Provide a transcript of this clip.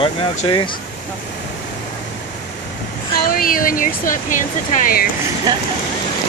What now, Chase? How are you in your sweatpants attire?